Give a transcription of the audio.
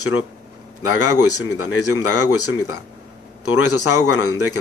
나가고 있습니다. 네, 지금 나가고 있습니다. 도로에서 사고가 났는데.